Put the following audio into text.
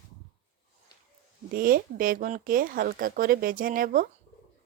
দিয়ে বেগুনকে হালকা করে ভেজে নেব।